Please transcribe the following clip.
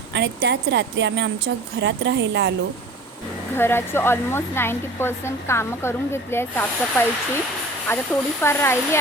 आणि त्याच रात्री आम्ही आमच्या घरात राहायला आलो. घराची ऑलमोस्ट 90% कामं करून घेतली आहे साफसफाईची. आता थोडीफार राहिली.